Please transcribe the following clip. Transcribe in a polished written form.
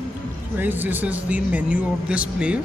Guys, this is the menu of this place.